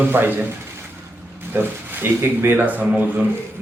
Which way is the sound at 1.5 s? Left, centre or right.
Right.